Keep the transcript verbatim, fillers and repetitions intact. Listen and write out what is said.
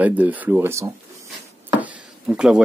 L E D fluorescent. Donc la